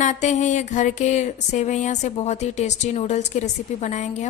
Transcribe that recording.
बनाते हैं ये घर के सेवैयाँ से बहुत ही टेस्टी नूडल्स की रेसिपी बनाएंगे।